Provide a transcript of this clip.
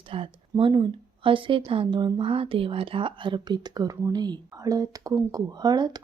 म्हणून असे तांदूळ महादेवाला अर्पित करू नये. हळद कुंकू. हळद.